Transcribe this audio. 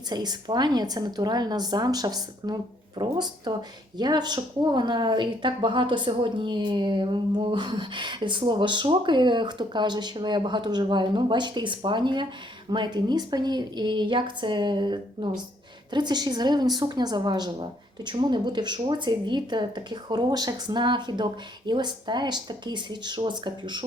Це Іспанія, це натуральна замша. Ну, просто я шокована, і так багато сьогодні слово "шок", хто каже, що я багато вживаю. Ну, бачите, Іспанія, Made in Іспанії, і як це, ну, 36 гривень сукня заважила. То чому не бути в шоці від таких хороших знахідок? І ось теж такий світшот з капюшоном.